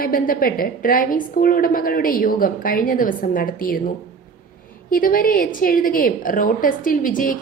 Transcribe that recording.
ബന്ധപ്പെട്ട് driving school ഉടമകളുടെ യോഗം കഴിഞ്ഞ ദിവസം നടത്തിയിരുന്നു. ഇതുവരെ എച്ച് എഴുതുകയും റോഡ് ടെസ്റ്റിൽ.